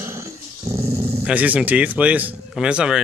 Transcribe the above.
Can I see some teeth, please? I mean, it's not very